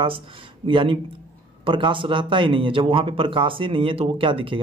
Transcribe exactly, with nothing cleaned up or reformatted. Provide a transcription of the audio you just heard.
यानी प्रकाश रहता ही नहीं है। जब वहाँ पे प्रकाश ही नहीं है तो वो क्या दिखेगा।